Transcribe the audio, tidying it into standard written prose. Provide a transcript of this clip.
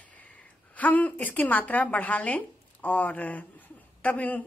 हम इसकी मात्रा बढ़ा लें और तब इन।